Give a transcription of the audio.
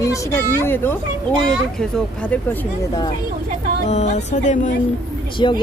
이 시간 이후에도 오후에도 계속 받을 것입니다. 서대문 지역.